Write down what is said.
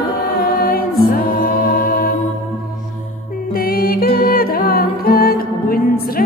Die Gedanken unserer.